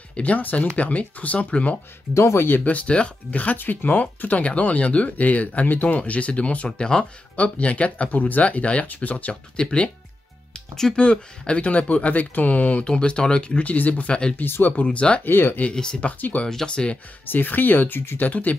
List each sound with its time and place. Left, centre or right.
0.1 s speech: left
2.1 s speech: left
2.6 s speech: left
9.6 s speech: centre
11.0 s speech: left
14.4 s speech: left
14.7 s speech: left
15.2 s speech: left
15.7 s speech: centre
16.0 s speech: left
16.6 s speech: left
17.3 s speech: left
18.3 s speech: left